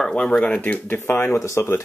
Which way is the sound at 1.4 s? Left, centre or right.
Left.